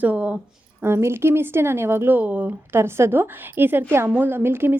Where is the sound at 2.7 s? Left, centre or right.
Right.